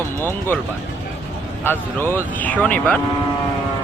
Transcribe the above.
মঙ্গলবার, আজ রোজ শনিবার।